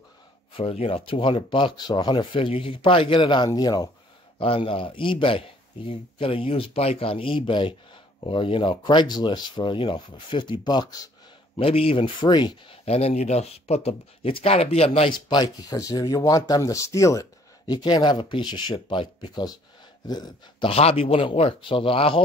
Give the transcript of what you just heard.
for, you know, $200 or 150. You could probably get it on, you know, on eBay. You can get a used bike on eBay or, you know, Craigslist for, you know, for $50, maybe even free. And then you just put the, it's got to be a nice bike because you want them to steal it. You can't have a piece of shit bike because the hobby wouldn't work. So the whole